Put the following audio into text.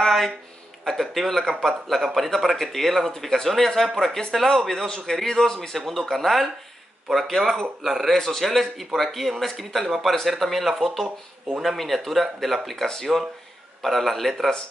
like, a que activen la campanita para que te lleguen las notificaciones. Ya saben, por aquí a este lado, videos sugeridos, mi segundo canal. Por aquí abajo, las redes sociales. Y por aquí en una esquinita le va a aparecer también la foto o una miniatura de la aplicación para las letras.